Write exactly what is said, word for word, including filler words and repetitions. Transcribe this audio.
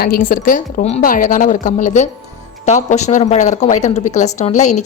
Hangings இருக்குது. ரொம்ப அழகான ஒரு கம்மல் இது. டாப் போர்ஷனுமே ரொம்ப அழகாக இருக்கும். White and Ruby colour ஸ்டோனில். இன்னைக்கு.